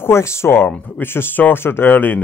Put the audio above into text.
Earthquake swarm, which started early in